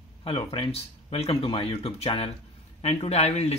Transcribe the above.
Hello friends, welcome to my YouTube channel, and today I will